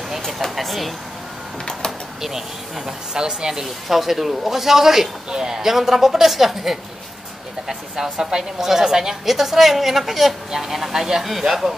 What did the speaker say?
Ini kita kasih ini apa sausnya dulu. Sausnya dulu. Oh, kasih saus lagi? Iya. Jangan terlampau pedas kan? Kita kasih saus apa ini mau Saus apa? Rasanya? Ya terserah yang enak aja. Yang enak aja. Ya apa?